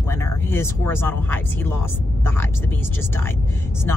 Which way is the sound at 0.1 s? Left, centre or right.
Centre.